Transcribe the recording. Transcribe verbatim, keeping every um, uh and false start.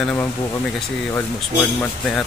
Na naman po kami kasi almost one month na yata.